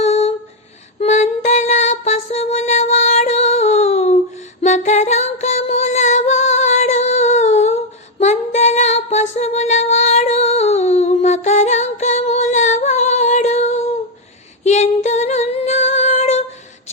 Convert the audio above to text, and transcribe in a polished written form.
మందల పశువుల వాడు మకరాంకముల వాడు, మందల పశువుల వాడు మకరాంకముల వాడు, ఎందునున్నాడు?